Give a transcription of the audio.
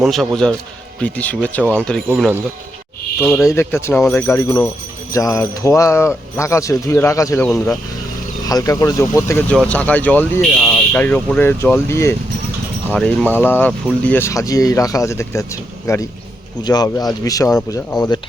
মনসা পূজার প্রীতি, শুভেচ্ছা ও আন্তরিক অভিনন্দন। তোমরা এই দেখতে পাচ্ছেন আমাদের গাড়িগুলো যা ধোয়া রাখা ছিল, ধুয়ে রাখা ছিল বন্ধুরা, হালকা করে যে ওপর থেকে চাকায় জল দিয়ে আর গাড়ির ওপরে জল দিয়ে আর এই মালা ফুল দিয়ে সাজিয়ে এই রাখা আছে, দেখতে পাচ্ছেন গাড়ি। পূজা হবে আজ, বিশ্বকর্মা পূজা আমাদের।